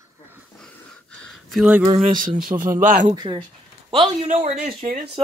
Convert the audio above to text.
I feel like we're missing something, but who cares? Well, you know where it is, Jaden, so.